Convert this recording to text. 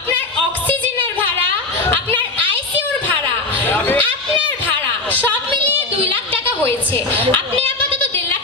আপনার অক্সিজেনের ভাড়া, আপনার আইসিইউর ভাড়া, আপনার ভাড়া সব মিলিয়ে 2 লাখ টাকা হয়েছে। আপনি আপাতত 1.5 লাখ।